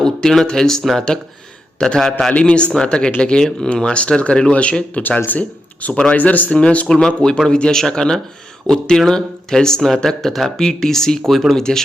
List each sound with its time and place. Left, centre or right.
0.0 s a sound: centre
0.4 s speech: centre
2.3 s speech: left
5.0 s speech: left; by 11.8 s centre